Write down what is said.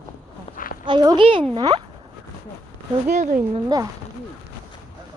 아, 여기 있네? 여기에도 있는데.